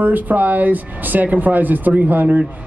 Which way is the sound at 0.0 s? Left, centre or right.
Right.